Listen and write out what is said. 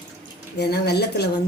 ஏன்னா வெல்லத்தில் வந்து.